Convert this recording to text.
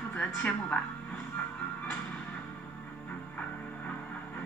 负责切木板。